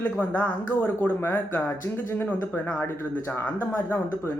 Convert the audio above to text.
வந்தா அங்க ஒரு கொடுமை ஜிங்கு ஜிங்குன்னு வந்து பார்த்தீங்கன்னா ஆடிட்டு இருந்துச்சாம். அந்த மாதிரி தான் வந்து பார்த்தீங்கன்னா.